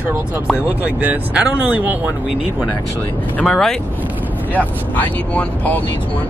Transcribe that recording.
Turtle tubs, they look like this. I don't only want one, we need one actually. Am I right? Yeah, I need one, Paul needs one.